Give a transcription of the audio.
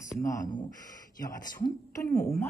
まあ、いや、私本当にもうお前。